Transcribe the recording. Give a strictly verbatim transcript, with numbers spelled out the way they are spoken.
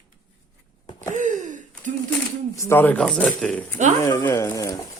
Dum, dum, dum. Stare gazety. Nie, nie, nie.